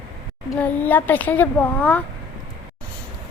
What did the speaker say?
நல்லா பிசைஞ்சுப்போம்.